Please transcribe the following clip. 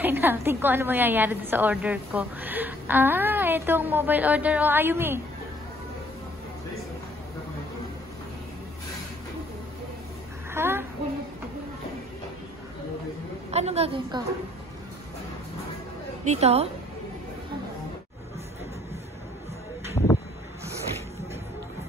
Natin kung ano mangyayari sa order ko. Ah, ito ang mobile order. Oh, Ayumi. Ha? Anong gagawin ko? Dito?